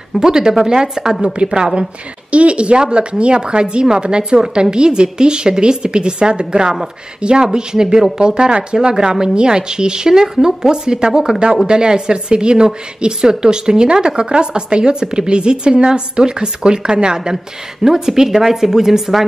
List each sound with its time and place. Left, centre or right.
0.2 s a woman's voice: right
2.3 s a woman's voice: right
7.4 s a woman's voice: right
17.8 s speech: centre